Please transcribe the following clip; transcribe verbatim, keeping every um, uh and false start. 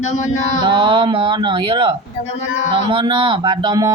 দমন। Domono, yolo? দমন। দমন বা দমন।